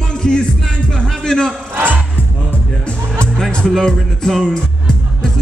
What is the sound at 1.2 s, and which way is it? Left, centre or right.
Speech, centre.